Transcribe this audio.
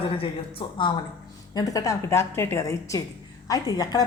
చేయొచ్చు ఆమెని, ఎందుకంటే ఆమెకి డాక్టరేట్ కదా ఇచ్చేది. అయితే ఎక్కడ